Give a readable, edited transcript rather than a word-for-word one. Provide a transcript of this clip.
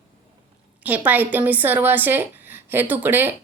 हे पाहिजे मी सर्व असे हे तुकडे.